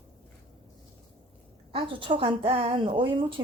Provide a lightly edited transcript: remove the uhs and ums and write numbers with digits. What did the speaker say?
아주 초간단 오이 무침.